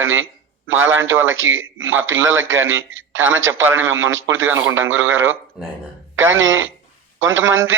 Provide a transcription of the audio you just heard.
మాలాంటి వాళ్ళకి, మా పిల్లలకి కానీ చాలా చెప్పాలని మేము మనస్ఫూర్తిగా అనుకుంటాం గురుగారు. నాయన. కానీ కొంతమంది.